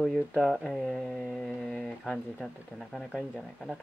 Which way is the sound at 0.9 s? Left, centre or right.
Centre.